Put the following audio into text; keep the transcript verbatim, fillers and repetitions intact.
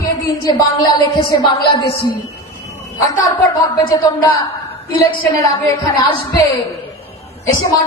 দিন যে বাংলা লেখে সে বাংলাদেশি, আর তারপর ভাববে যে তোমরা ইলেকশনের আগে এখানে আসবে, এসে।